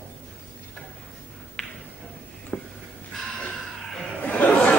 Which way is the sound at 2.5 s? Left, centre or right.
Left.